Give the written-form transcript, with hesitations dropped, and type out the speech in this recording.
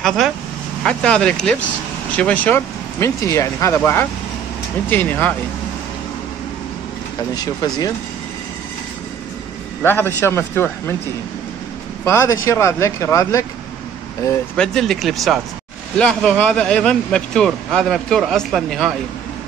لاحظها حتى هذا ال clips شوف شلون منتهي، يعني هذا باعه منتهي نهائي. خلينا نشوفه زين. لاحظ شلون مفتوح منتهي. فهذا الشيء راد لك تبدل الكليبسات. لاحظوا هذا أيضا مبتور، هذا مبتور أصلا نهائي.